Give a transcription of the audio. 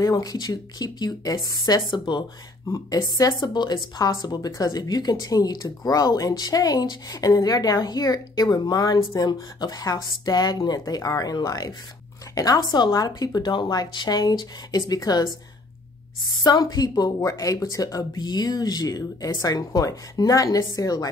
They want to keep you accessible as possible, because if you continue to grow and change and then they're down here, it reminds them of how stagnant they are in life. And also, a lot of people don't like change is because some people were able to abuse you at a certain point. Not necessarily like